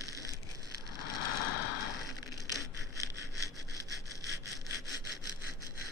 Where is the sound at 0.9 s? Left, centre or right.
Left.